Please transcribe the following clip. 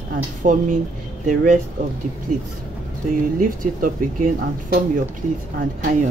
And forming the rest of the pleats. So you lift it up again and form your pleats and iron.